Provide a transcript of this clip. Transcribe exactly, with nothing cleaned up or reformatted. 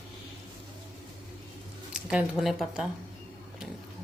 এখানে ধনে পাতা।